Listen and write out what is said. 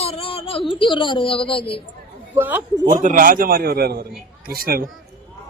ஊட்டி விடுறாரு அவதாக்கு. ஒருத்தர் ராஜா மாதிரி வர்றாரு பாருங்க, கிருஷ்ணர்.